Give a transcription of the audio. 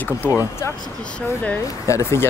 Kantoor. Taxi'tje is zo leuk. Ja, dat vind jij.